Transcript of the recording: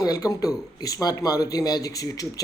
Welcome to iSmart Maruti Magics YouTube.